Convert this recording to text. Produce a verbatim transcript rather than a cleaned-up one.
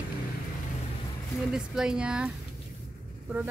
Ini displaynya.